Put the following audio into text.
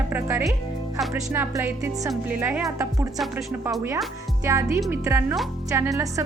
प्रकारे हा प्रश्न आपला इथेच संपलेला आहे. आता पुढचा प्रश्न पाहूया. त्याआधी मित्रांनो, चॅनलला.